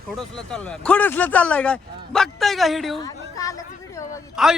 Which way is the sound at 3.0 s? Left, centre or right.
Centre.